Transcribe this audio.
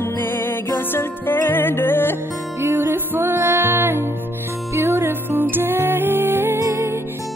내 곁을 텐데. Beautiful life, beautiful day.